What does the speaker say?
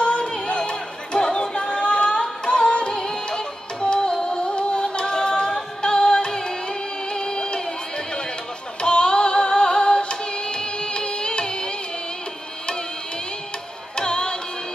বনান্তরে বনান্তরে।